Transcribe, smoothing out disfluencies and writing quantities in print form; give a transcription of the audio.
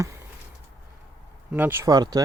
Na czwarte.